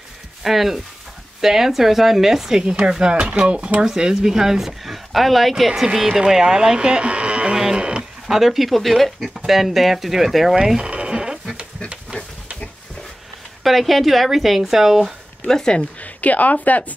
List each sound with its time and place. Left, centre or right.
0.4 s speech: centre; by 3.7 s right
3.8 s speech: centre
5.9 s speech: centre; by 7.5 s right
7.5 s radio: centre
8.3 s speech: centre
10.8 s sheep: right
13.7 s speech: centre
15.4 s speech: centre
16.0 s speech: left